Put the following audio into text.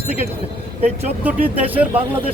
থেকে করে। এই 14টি দেশের বাংলাদেশ।